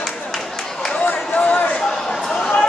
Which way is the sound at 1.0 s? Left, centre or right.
Left.